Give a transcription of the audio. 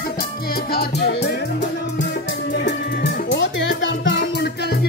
دھکے کھا کے فیر مناؤنے پیندے نیں۔ اوہدے در دا منکر۔